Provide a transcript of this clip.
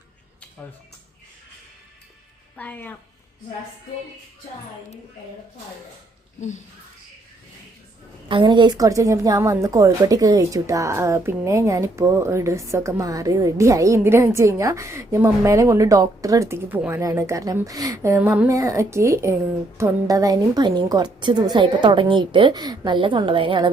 പഴം. റസ്കും ചായയും. അങ്ങനെ ഗൈസ്, കുറച്ച് കഴിഞ്ഞപ്പോൾ ഞാൻ വന്ന് കോഴിക്കോട്ടേക്ക് കഴിച്ചു കേട്ടോ. പിന്നെ ഞാനിപ്പോൾ ഡ്രസ്സൊക്കെ മാറി റെഡിയായി. എന്തിനാണെന്ന് വെച്ച് കഴിഞ്ഞാൽ ഞാൻ മമ്മേനെ കൊണ്ട് ഡോക്ടറെ അടുത്തേക്ക് പോകാനാണ്. കാരണം മമ്മയ്ക്ക് തൊണ്ടവേനയും പനിയും കുറച്ച് ദിവസമായിപ്പോൾ തുടങ്ങിയിട്ട് നല്ല തൊണ്ടവേനയാണ്.